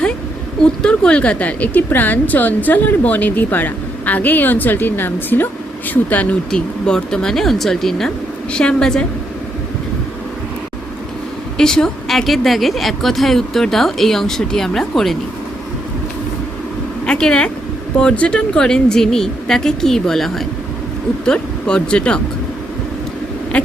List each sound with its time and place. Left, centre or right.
0.6 s a woman's voice: centre
6.5 s speech: centre
11.5 s speech: centre
17.1 s speech: centre
21.2 s speech: centre
23.5 s owl: centre